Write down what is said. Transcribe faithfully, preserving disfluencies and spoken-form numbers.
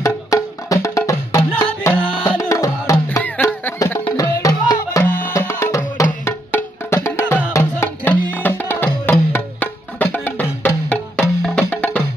Lafiya Lurwanu. Mai ruwa bala gode. Na ba musan kani na gode.